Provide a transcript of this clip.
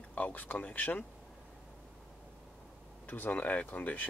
Aux connection, 2-zone air conditioning.